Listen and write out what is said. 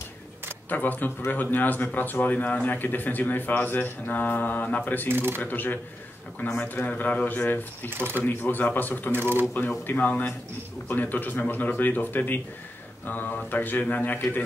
Tak vlastne od prvého dňa sme pracovali na nejakej defenzívnej fáze, na pressingu, pretože ako nám aj tréner vravel, že v tých posledných dvoch zápasoch to nebolo úplne optimálne, úplne to, čo sme možno robili dovtedy. Takže na nejakej tej